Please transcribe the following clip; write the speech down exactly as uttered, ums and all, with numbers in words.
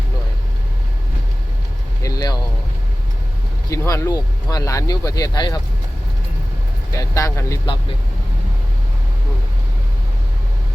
หน่อย เห็นแล้ว กินฮอดลูกฮอดหลานอยู่ประเทศไทยครับ แตกต่างกันลิบลับเลย อืม